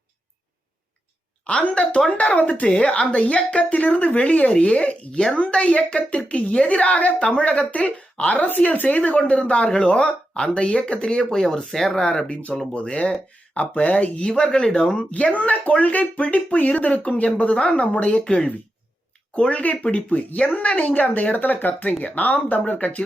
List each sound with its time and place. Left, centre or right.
1.5 s a woman's voice: left
8.4 s a woman's voice: left
11.3 s speech: centre
11.9 s a woman's voice: left
14.2 s a woman's voice: left
16.6 s a woman's voice: left
21.3 s speech: left